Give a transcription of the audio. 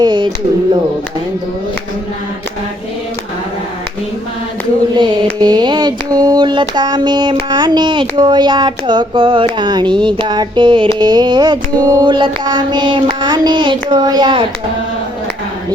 ઝૂલો બાંધો યમુના કાંઠે મહારાણી માં ઝૂલે રે. ઝૂલતા મેં માને જોયા ઠકરાણી ઘાટે રે. ઝૂલતા મેં માને જોયા.